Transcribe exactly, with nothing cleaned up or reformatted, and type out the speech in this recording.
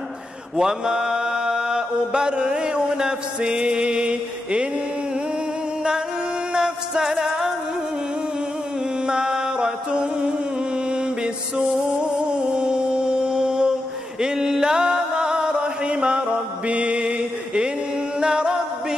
وما أبرئ نفسي إن النفس لأمارة بالسوء إلا ما رحم ربي إن ربي.